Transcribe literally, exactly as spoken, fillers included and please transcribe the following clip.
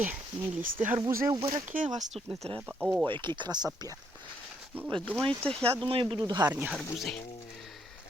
Не лізьте, гарбузи в бараки, вас тут не треба. О, який красапет. Ну, ви думаєте, я думаю, будуть гарні гарбузи.